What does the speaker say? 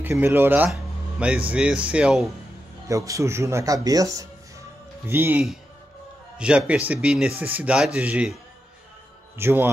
Que melhorar, mas esse é o que surgiu na cabeça. Já percebi necessidades de uma.